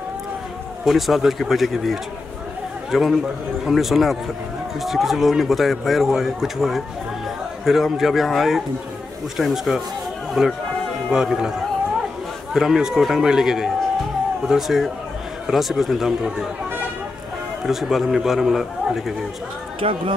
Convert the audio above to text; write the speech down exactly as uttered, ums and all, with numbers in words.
पौने सात बजे के बजे के बीच जब हम हमने सुना, किसी किसी लोग ने बताया फायर हुआ है, कुछ हुआ है। फिर हम जब यहाँ आए, उस टाइम उसका ब्लड बाहर निकला था। फिर हमने उसको टंगमर्ग लेके गए, उधर से रास्ते पे उसने दम तोड़ दिया। फिर उसके बाद हमने बारामूला लेके गए उसको। क्या गुलाम?